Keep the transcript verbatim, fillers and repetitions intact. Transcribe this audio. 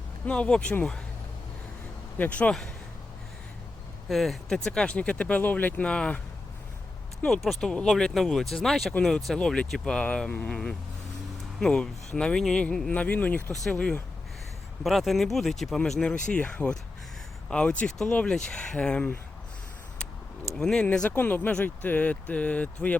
Ну, а в общому, якщо е, ТЦКшники тебе ловлять на. Ну, от просто ловлять на вулиці. Знаєш, як вони це ловлять, типа. м, Ну, на війну, на війну ніхто силою брати не буде, типа, ми ж не Росія. От. А оці, хто ловлять, ем, вони незаконно обмежують е, т- твоє.